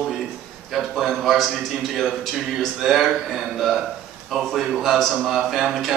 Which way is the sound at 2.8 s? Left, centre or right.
Centre.